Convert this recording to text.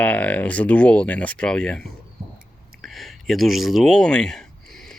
Задоволений насправді. Я дуже задоволений.